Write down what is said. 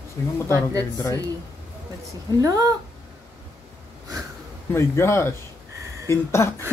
Sino mo tarong But let's dry? See. Let's see. Hello! My gosh! Intact!